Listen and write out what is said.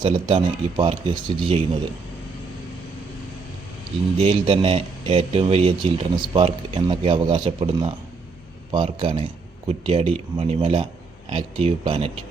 സ്ഥലത്താണ് ഈ പാർക്ക് സ്ഥിതി ചെയ്യുന്നത്. ഇന്ത്യയിൽ തന്നെ ഏറ്റവും വലിയ ചിൽഡ്രൻസ് പാർക്ക് എന്നൊക്കെ അവകാശപ്പെടുന്ന പാർക്കാണ് കുറ്റ്യാടി മണിമല ആക്റ്റീവ് പ്ലാനറ്റ്.